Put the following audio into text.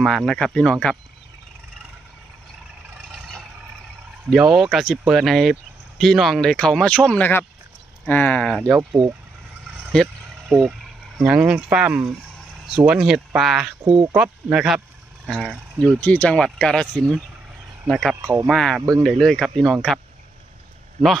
มาณนะครับ พี่น้องครับ เดี๋ยวกะสิเปิดให้พี่น้องได้เข้ามาชมนะครับ เดี๋ยวปลูกเห็ดปลูกหยังฟาร์มสวนเห็ดป่าครูก๊อฟนะครับ อยู่ที่จังหวัดกาฬสินธุ์นะครับ เข้ามาเบิ่งได้เลยครับพี่น้องครับ เนาะ